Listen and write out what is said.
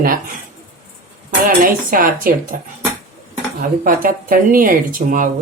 நல்லா நைஸாக அரைச்சி எடுத்தேன். அது பார்த்தா தண்ணி ஆயிடுச்சு மாவு.